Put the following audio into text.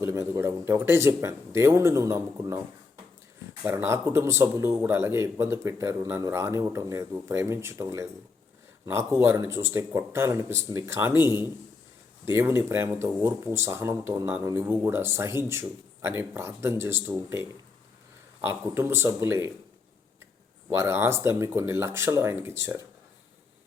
మీద కూడా ఉంటే ఒకటే చెప్పాను, దేవుణ్ణి నువ్వు నమ్ముకున్నావు, మరి నా కుటుంబ సభ్యులు కూడా అలాగే ఇబ్బంది పెట్టారు, నన్ను రానివ్వటం లేదు, ప్రేమించటం లేదు, నాకు వారిని చూస్తే కొట్టాలనిపిస్తుంది, కానీ దేవుని ప్రేమతో ఓర్పు సహనంతో ఉన్నాను, నువ్వు కూడా సహించు అని ప్రార్థన చేస్తూ ఉంటే ఆ కుటుంబ సభ్యులే వారి ఆస్తి అమ్మి కొన్ని లక్షలు ఆయనకి ఇచ్చారు.